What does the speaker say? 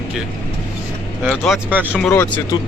У 21-му році тут.